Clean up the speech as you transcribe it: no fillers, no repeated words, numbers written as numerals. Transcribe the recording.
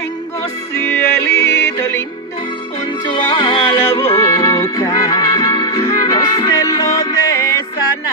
Tengo, cielito lindo, junto a la boca. No se lo des a